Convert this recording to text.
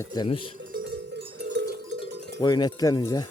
Etlenir. Koyun etlenince.